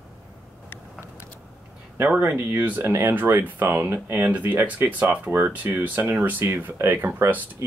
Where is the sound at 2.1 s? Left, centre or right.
Right.